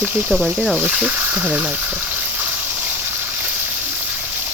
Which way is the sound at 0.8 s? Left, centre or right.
Right.